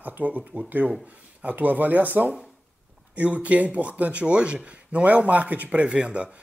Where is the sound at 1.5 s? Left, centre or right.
Right.